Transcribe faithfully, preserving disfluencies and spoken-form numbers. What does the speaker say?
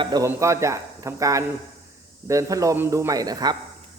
เดี๋ยวผมก็จะทำการ เดินพัดลมดูใหม่นะครับ